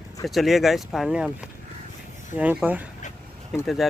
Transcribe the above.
तो चलिए guys finally हम यहीं पर इंतज़ार।